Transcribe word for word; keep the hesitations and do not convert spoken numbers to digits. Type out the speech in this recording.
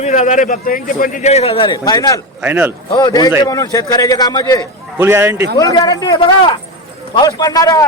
वीस हजार आहे फक्त, यांचे पंचेचाळीस हजार आहे फायनल. फायनल. हो, द्यायचे म्हणून शेतकऱ्याच्या कामाचे. फुल गॅरंटी. फुल गॅरंटी आहे. बघा, पाऊस पडणार.